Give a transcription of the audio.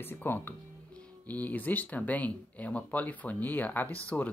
Esse conto. E existe também uma polifonia absurda.